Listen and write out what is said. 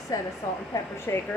Set of salt and pepper shakers.